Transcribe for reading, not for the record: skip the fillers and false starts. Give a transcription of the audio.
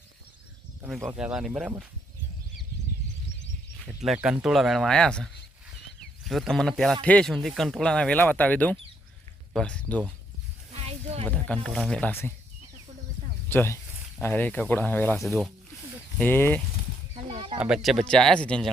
તમે કહો કહેતા નહીં, બરાબર? એટલે કંટોળા વેણવા આવ્યા છે. જો તમને પહેલાં ઠેસ સુધી કંટોળાના વેલા બતાવી દઉં. બસ જો, બધા કંટોળા વેલા છે. જો, અરે કકોડા વેલા છે. જો, એ આ બચ્ચે બચ્ચે આવ્યા છે. જણ.